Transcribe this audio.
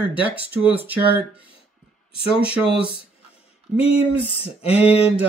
DEXTools chart, socials, memes, and